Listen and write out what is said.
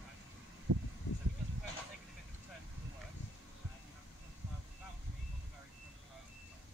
So because the weather's taken a bit of a turn for the worse, you have the front balcony on the very front row at the top.